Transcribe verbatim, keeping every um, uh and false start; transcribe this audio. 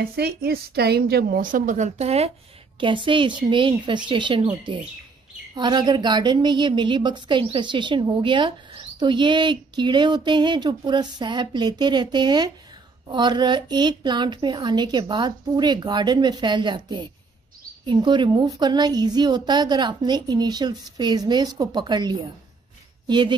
ऐसे इस टाइम जब मौसम बदलता है कैसे इसमें इन्फेस्टेशन होते हैं। और अगर गार्डन में ये मिली बग्स का इन्फेस्टेशन हो गया तो ये कीड़े होते हैं जो पूरा सैप लेते रहते हैं और एक प्लांट में आने के बाद पूरे गार्डन में फैल जाते हैं। इनको रिमूव करना इजी होता है अगर आपने इनिशियल फेज में इसको पकड़ लिया। ये।